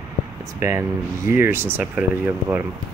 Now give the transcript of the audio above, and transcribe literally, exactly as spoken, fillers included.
It's been years since I put a video up about him.